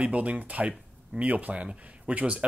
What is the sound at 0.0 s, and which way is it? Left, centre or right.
Speech, right.